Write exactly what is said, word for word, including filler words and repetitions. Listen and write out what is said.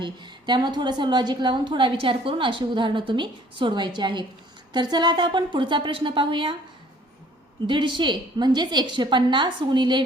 त्यामुळे थोडंसं लॉजिक लावून, थोडा विचार करून अशी उदाहरणं तुम्ही सोडवायची आहेत. तर चला, आता आपण पुढचा प्रश्न पाहूया. दीडशे म्हणजेच एकशे पन्नास गुणिले.